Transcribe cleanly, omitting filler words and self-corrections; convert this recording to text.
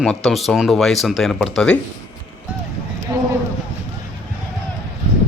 మొత్తం sound voice అంతా వినపడుతుంది.